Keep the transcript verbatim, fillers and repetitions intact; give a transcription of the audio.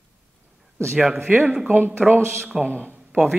Z jak wielką troską powinniśmy